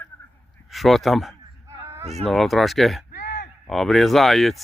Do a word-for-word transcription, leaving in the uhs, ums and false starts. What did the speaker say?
Що там? Знову трошки обрізають.